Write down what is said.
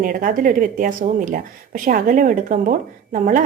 എടുക്കാം, അതിലൊരു വ്യത്യാസവുമില്ല. പക്ഷേ അകലം എടുക്കുമ്പോൾ നമ്മൾ